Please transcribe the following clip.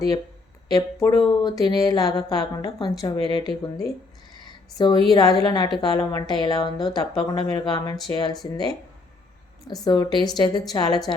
ఎప్పుడు తినేలాగా కాకుండా కొంచెం వెరైటీగా ఉంది. సో ఈ రాజుల నాటి కాలం వంట ఎలా ఉందో తప్పకుండా మీరు కామెంట్ చేయాల్సిందే. సో టేస్ట్ అయితే చాలా చాలా.